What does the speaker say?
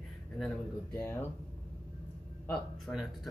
And then I'm going to go down, up. Try not to touch.